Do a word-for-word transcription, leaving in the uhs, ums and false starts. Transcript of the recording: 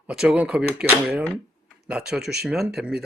적은 컵일 경우에는 낮춰주시면 됩니다.